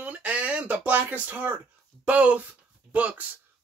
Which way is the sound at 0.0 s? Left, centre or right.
Right.